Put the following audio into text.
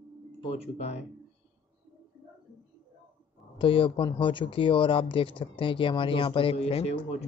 हो चुका है। तो ये ओपन हो चुकी है और आप देख सकते हैं कि हमारे यहाँ पर एक फ्रेम।